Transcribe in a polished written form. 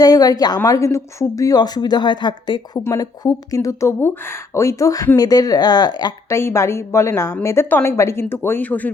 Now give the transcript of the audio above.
যাই হোক আর কি, আমার কিন্তু খুবই অসুবিধা হয় থাকতে, খুব মানে খুব, কিন্তু তবু ওই তো মেয়েদের একটাই বাড়ি বলে না, মেয়েদের তো অনেক বাড়ি, কিন্তু ওই শ্বশুর।